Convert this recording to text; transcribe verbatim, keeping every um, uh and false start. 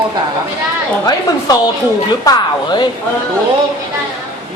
สาม ไม่ได้ เฮ้ย มึงโซถูกหรือเปล่าเฮ้ย ถูก ไม่ได้นะ